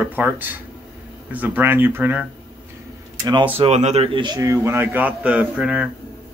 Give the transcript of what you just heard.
Apart. This is a brand new printer. And also another issue, when I got the printer,